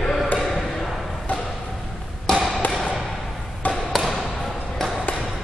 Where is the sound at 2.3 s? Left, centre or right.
Centre.